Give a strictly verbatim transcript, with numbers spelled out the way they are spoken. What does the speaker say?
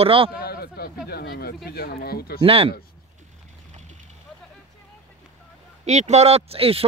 Elvette a figyelmemet, figyelem a utasítást. Nem. Itt maradsz és